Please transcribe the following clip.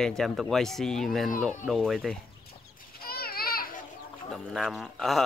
ចាំទុកໄວស៊ីមិនមែនលក់ដូរអីទេដំណាំ។